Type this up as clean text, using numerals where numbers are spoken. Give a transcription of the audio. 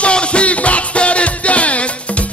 Wanna see rock steady dance.